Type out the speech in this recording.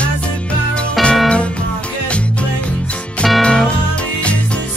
As a barrel in the marketplace. Molly is the